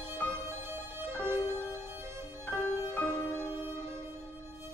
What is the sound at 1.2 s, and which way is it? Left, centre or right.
Music, right.